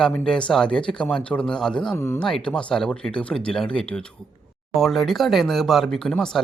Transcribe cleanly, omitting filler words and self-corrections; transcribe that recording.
ഗ്രാമിന്റെ Sadiya chicken വാങ്ങിച്ചു കൊടുന്ന് അത് നന്നായിട്ട് മസാല പുരട്ടിയിട്ട് ഫ്രിഡ്ജിൽ അങ്ങോട്ട് കയറ്റി വെച്ചു. ഓൾറെഡി കടയിൽ നിന്ന് ബാർബിക്യൂവിന് മസാല.